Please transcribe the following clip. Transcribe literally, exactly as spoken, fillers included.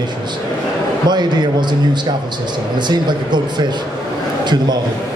Issues. My idea was a new scaffold system, and it seemed like a good fit to the model.